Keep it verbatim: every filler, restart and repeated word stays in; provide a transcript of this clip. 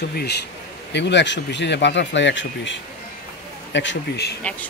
বিশ, এগুলো একশো বিশ। এই যে বাটারফ্লাই একশো বিশ, একশো বিশ। একশো।